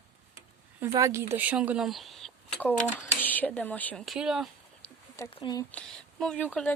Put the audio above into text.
Wagi dosiągną około 7-8 kg. Tak mi mówił kolega.